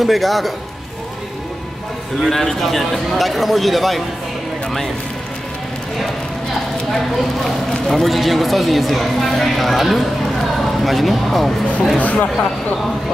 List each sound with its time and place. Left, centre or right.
0.0 s speech: centre
2.2 s speech: centre
6.9 s speech: centre
12.0 s speech: left